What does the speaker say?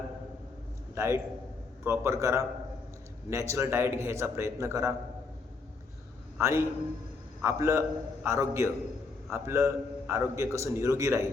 Diet proper करा, natural diet घ्यायचा प्रयत्न करा आणि आपलं आरोग्य कसं निरोगी राहील.